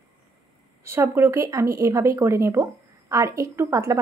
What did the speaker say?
সবগুলোকে আমি এভাবেই করে নেব। আর একটু পাতলা।